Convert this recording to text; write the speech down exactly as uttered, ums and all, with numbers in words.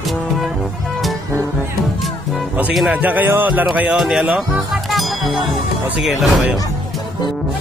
O sige na, dyan kayo, laro kayo ni ano? O sige, laro kayo.